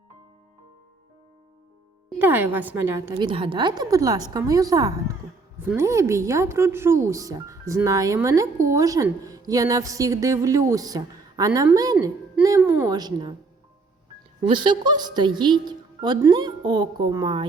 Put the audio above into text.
Вітаю вас, малята! Відгадайте, будь ласка, мою загадку. В небі я труджуся, знає мене кожен, я на всіх дивлюся, а на мене не можна. Високо стоїть, одне око має.